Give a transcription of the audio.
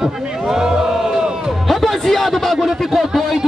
Rapaziada, o bagulho ficou doido.